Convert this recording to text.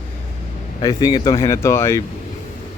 I think itong hen na to ay